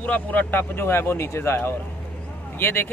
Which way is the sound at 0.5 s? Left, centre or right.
Left.